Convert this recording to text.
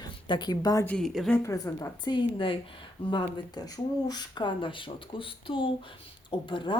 Takiej bardziej reprezentacyjnej. Mamy też łóżka, na środku stół, obrazy.